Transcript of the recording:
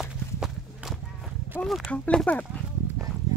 អូខោផ្លេបាត់។